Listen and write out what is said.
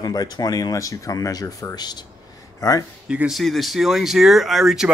By 20 unless you come measure first. All right, you can see the ceilings here. I reach about